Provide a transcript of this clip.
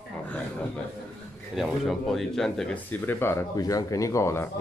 Vabbè, vabbè. Vediamo, c'è un po' di gente che si prepara, qui c'è anche Nicola.